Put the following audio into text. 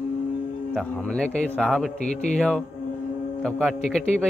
तो हमने कही साहब टीटी हो, तब कहा टिकट ही।